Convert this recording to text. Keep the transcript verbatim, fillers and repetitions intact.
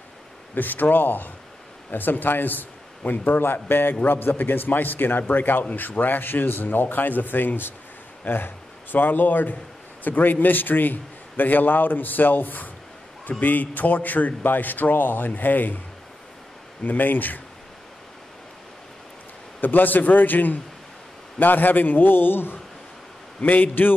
The straw. Uh, sometimes when burlap bag rubs up against my skin, I break out in rashes and all kinds of things. Uh, so our Lord, it's a great mystery that he allowed himself to be tortured by straw and hay in the manger. The Blessed Virgin, not having wool, made do.